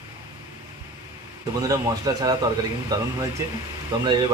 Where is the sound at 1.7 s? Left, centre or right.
Centre.